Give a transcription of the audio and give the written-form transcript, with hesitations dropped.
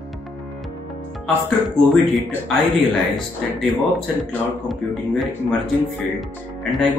After COVID hit, I realized that DevOps and cloud computing were emerging field, and I